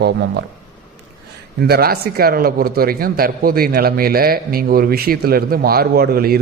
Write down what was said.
கோபம் வரும். இந்த ராசிக்காரர்களை பொறுத்த வரைக்கும் தற்போதைய நிலைமையில் நீங்கள் ஒரு விஷயத்திலிருந்து மாறுபாடுகள்.